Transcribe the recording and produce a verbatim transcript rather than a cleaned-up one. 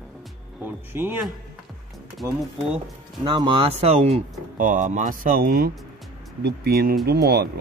Pontinha. Vamos pôr na massa um. Ó, a massa um do pino do módulo.